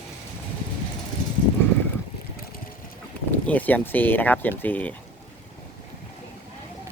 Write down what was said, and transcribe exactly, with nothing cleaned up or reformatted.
นี่เซียมซีนะครับเซียมซี